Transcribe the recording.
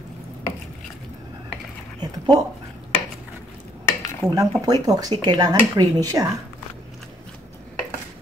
Ito po. Kulang pa po ito kasi kailangan creamy siya.